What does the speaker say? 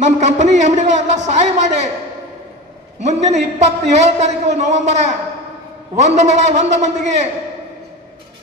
ನಮ್ಮ ಕಂಪನಿ MDಗಳೆಲ್ಲ ಸಹಾಯ ಮಾಡಿ ಮುಂದಿನ 27 ತಾರೀಕು ನವೆಂಬರ್ 101 ಮಂದಿಗೆ.